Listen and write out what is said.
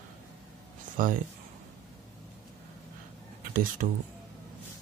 5, it is 2.